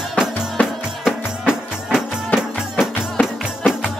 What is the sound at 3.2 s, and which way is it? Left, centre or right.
Music, centre.